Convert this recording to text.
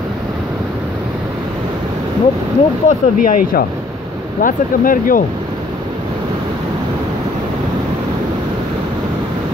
Nu, nu poți să vii aici. Lasă că merg eu.